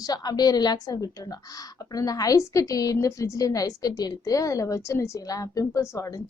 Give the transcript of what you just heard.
அப்படியே ரிலாக்ஸாக விட்டுறணும். அப்புறம் இந்த ஐஸ் கட்டி இந்த ஃப்ரிட்ஜில் இந்த ஐஸ் கட்டி எடுத்து அதில் வச்சுன்னு வச்சுங்களேன், பிம்பிள்ஸ் உடஞ்சி.